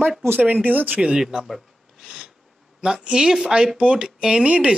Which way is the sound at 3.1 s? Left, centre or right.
Centre.